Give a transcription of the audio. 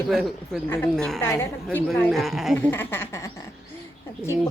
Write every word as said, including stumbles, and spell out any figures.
เพิ่นเพิ่นเบิ่งหน้า ได้แล้ว เพิ่นเบิ่งหน้าอ้าย น้ำจิ้ม.